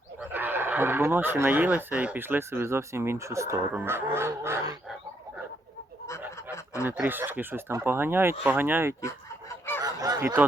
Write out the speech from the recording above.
Горбоносі наїлися і пішли собі зовсім в іншу сторону. Вони трішечки щось там поганяють, поганяють їх. І то.